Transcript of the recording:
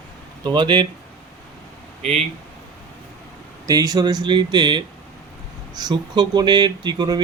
তোমাদের এই 23 অনুশীলনীতে সূক্ষ্মকোণের ত্রিকোণমিতি।